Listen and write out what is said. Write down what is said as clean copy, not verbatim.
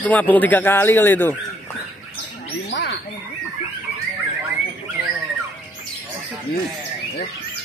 Itu mabung 3 kali kali itu. 5.